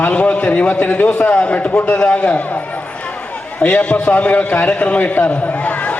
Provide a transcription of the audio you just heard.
ಪಾಲ್ಗೊಳ್ತೀರಿ. ಇವತ್ತಿನ ದಿವಸ ಮೆಟಗುಡ್ಡದಾಗ ಅಯ್ಯಪ್ಪ ಸ್ವಾಮಿಗಳ ಕಾರ್ಯಕ್ರಮ ಇಟ್ಟಾರ.